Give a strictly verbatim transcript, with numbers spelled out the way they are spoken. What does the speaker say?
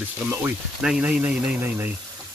Uy, nay, nay, nay, nay, nay, nay.